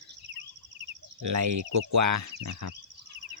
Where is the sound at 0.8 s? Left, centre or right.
Right.